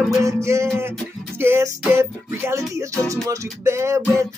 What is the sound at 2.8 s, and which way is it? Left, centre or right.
Speech, right.